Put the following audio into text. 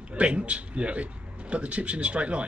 Bent, but the tip's in a straight line.